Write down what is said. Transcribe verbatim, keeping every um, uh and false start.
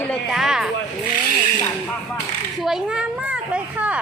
เลยจ้า สวยงามมากเลยค่ะ